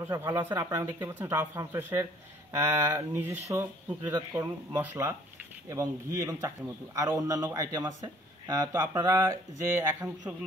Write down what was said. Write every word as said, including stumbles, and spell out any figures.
সবাই ভালো আছেন। আপনারা দেখতে পাচ্ছেন রাও ফার্ম ফ্রেশের নিজস্ব প্রক্রিয়াজাতকরণ মশলা এবং ঘি এবং চাকরি মধু, আরও অন্যান্য আইটেম আছে। তো আপনারা যে একাংশগুলো।